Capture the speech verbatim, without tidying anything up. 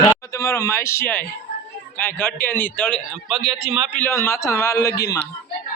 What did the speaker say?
તમારો માસિયાય કાંઈ ઘટે નહીં. તળે પગેથી માપી લેવાનું, માથાના વાળ લગીમાં.